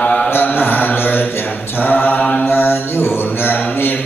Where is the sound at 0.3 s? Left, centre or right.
Left.